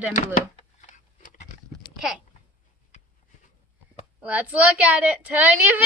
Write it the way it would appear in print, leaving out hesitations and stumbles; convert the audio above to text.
And blue. Okay. Let's look at it. Turn your